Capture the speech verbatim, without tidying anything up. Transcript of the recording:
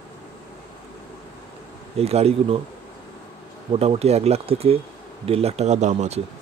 এই গাড়িগুলো মোটামুটি এক লাখ থেকে দেড় লাখ টাকা দাম আছে।